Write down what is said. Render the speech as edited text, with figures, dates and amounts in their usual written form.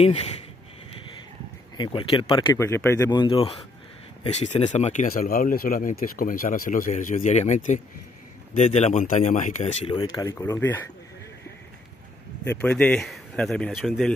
En cualquier parque, en cualquier país del mundo existen estas máquinas saludables. Solamente es comenzar a hacer los ejercicios diariamente desde la montaña mágica de Siloé, Cali, Colombia. Después de la terminación del